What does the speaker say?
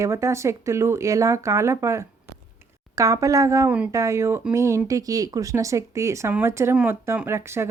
దేవతాశక్తులు ఎలా కాపలాగా ఉంటాయో మీ ఇంటికి కృష్ణశక్తి సంవత్సరం మొత్తం రక్షగా.